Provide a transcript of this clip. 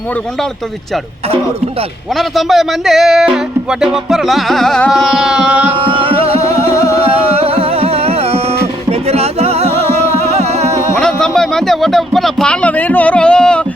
3 గుండాలు తవ్విచ్చాడు. 3 గుండాలు. 190 మంది వడ్డే ఒప్పరలా. 190 మంది వడ్డే ఒప్పర్ల పార్ల వేణూరు.